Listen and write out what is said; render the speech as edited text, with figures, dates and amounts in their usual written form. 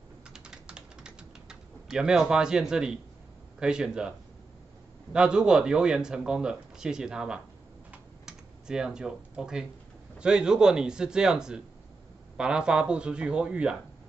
有没有发现这里可以选择？那如果留言成功的，谢谢他嘛，这样就 OK。所以如果你是这样子把它发布出去或预览。